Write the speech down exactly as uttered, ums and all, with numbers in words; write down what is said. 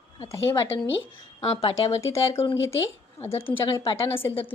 आता हे वाटण मी पाट्यावरती तयार करून घेते. जर तुमच्याकडे पाटा नसेल तर.